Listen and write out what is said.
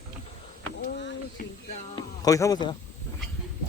오, 진짜. 거기 서보세요.